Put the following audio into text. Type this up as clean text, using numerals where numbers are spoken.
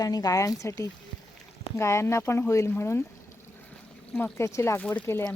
आणि गायांसाठी, गायांना पण होईल म्हणून मक्याची लागवड केली आहे.